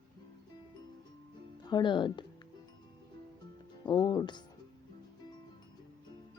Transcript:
हळद, ओट्स.